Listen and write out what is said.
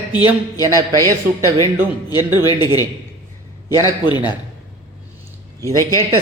அகத்தியம் என பெயர் சூட்ட வேண்டும் என்று வேண்டுகிறேன் என கூறினார். இதை கேட்ட